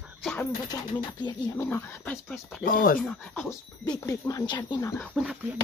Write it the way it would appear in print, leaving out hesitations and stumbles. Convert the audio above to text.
Car mi a drive, mi nuh play game, yuh know. Press, press, press, yuh know. House, big, big mansion, yuh know. We nuh play.